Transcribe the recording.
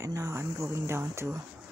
And now I'm going down to